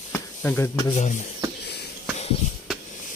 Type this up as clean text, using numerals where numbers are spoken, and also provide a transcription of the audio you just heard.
बाजार में।